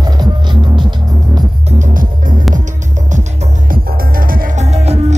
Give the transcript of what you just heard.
(no speech)